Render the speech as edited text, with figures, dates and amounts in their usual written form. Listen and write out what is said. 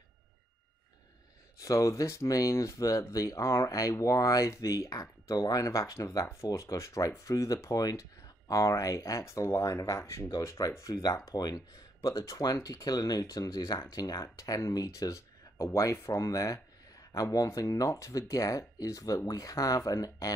So this means that the RAY, the line of action of that force goes straight through the point. RAX, the line of action goes straight through that point. But the 20 kilonewtons is acting at 10 meters away from there. And one thing not to forget is that we have an